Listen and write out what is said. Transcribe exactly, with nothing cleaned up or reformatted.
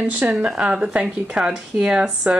Mention uh, the thank you card here. So.